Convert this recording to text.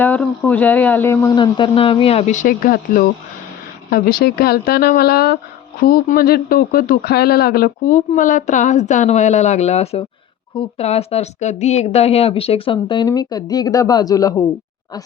त्यावर पुजारी आले, मग नंतर ना आम्ही अभिषेक घातलो. अभिषेक घालताना मला खूप म्हणजे डोकं दुखायला लागलं, खूप मला त्रास जाणवायला लागला, असं खूप त्रास त्रास, कधी एकदा हे अभिषेक संपतंय आणि मी कधी एकदा बाजूला होऊ. असं.